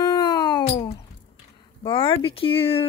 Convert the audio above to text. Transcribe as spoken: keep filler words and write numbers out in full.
Wow! Barbecue!